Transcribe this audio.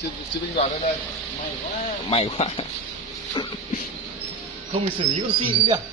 Chi binh đoàn lên đây. May quá. May quá. Không thì xử lý con xị cũng được.